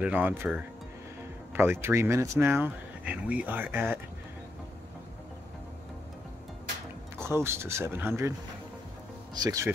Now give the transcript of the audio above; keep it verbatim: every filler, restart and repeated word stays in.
It on for probably three minutes now, and we are at close to seven hundred, six fifty.